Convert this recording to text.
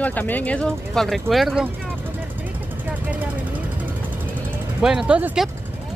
También eso, para el recuerdo. Bueno, entonces, ¿qué?